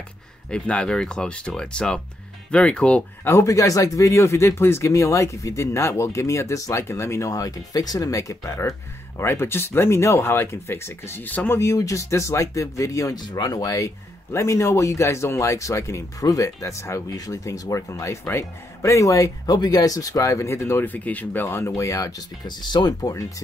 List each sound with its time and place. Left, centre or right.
0.5 s speech: centre
3.3 s speech: left
11.6 s speech: left
13.2 s speech: left
18.2 s speech: left
19.4 s speech: left